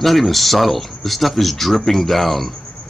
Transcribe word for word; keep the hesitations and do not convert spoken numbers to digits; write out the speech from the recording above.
Not even subtle. This stuff is dripping down.